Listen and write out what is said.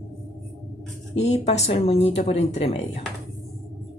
Y paso el moñito por entre medio.